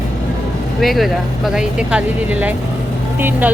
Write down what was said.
वेगवेगळा. बघा, इथे खाली लिहिलेलं आहे $3.